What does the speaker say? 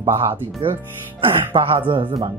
巴哈订的，巴哈真的是蛮。